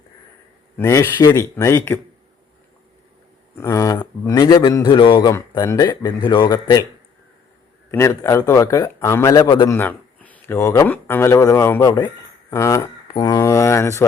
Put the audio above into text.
നേഷ്യതി നയിക്കും, നിജബന്ധുലോകം തന്റെ ബന്ധുലോകത്തെ. പിന്നെ അടുത്ത വാക്ക് അമലപദം എന്നാണ്. ലോകം അമലപദമാകുമ്പോൾ അവിടെ ആ.